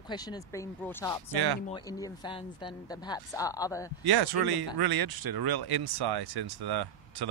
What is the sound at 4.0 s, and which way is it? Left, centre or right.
Speech, right.